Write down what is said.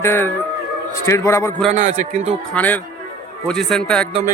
Straight বরাবর ঘোরানো আছে, কিন্তু খানের পজিশনটা একদম।